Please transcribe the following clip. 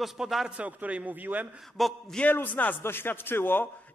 Gospodarce, o której mówiłem, bo wielu z nas doświadczyło.